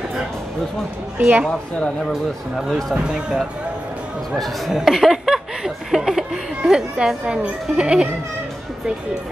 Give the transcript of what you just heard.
This one? Yeah. My wife said I never listen. At least I think that is what she said. That's cool. So funny. It's a cute.